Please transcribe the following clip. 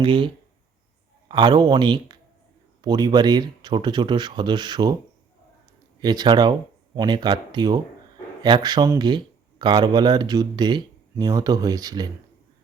আরও অনেক পরিবারের ছোট ছোট সদস্য, এছাড়াও অনেক আত্মীয় একসঙ্গে কারবালার যুদ্ধে নিহত হয়েছিলেন।